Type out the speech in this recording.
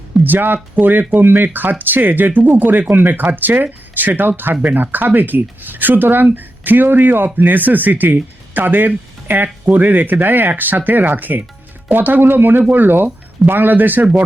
যা করে কমে খাচ্ছে, যেটুকু করে কমে খাচ্ছে সেটাও থাকবে না, খাবে কি? সুতরাং theory of necessity তাদের এক করে রেখে দেয়, একসাথে রাখে। কথাগুলো মনে পড়লো বাংলাদেশের।